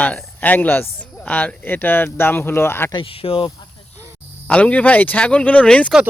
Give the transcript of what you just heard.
অ্যাংলাস। আর এটার দাম হলো 2800। আলমগীর ভাই, ছাগলগুলোর রেঞ্জ কত?